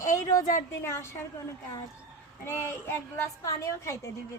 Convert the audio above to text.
এই রোজার দিনে আসার কোনো কাজ, মানে এক গ্লাস পানিও খাইতে দিবি।